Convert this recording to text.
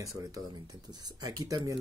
Sobre todo. Entonces, aquí también.